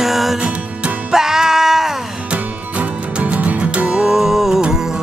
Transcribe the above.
Bye. Oh.